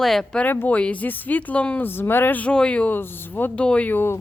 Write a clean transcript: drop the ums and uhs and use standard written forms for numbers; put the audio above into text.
Але перебої зі світлом, з мережою, з водою.